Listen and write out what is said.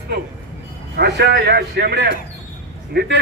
अशा या शेमड्या नितेश.